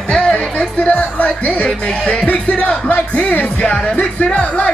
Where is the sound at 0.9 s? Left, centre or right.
Left.